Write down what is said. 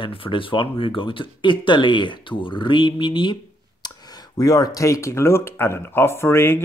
And for this one, we're going to Italy, to Rimini. We are taking a look at an offering.